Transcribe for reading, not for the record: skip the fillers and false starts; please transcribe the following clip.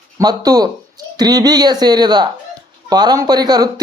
ಮತ್ತು 3Bಗೆ ಸೇರಿದ ಪಾರಂಪರಿಕ ವೃತ್ತಿ.